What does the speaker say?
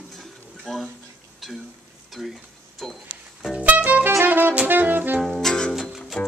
1, 2, 3, 4.